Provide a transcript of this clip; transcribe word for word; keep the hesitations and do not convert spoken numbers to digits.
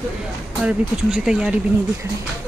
और अभी कुछ मुझे तैयारी भी नहीं दिख रही।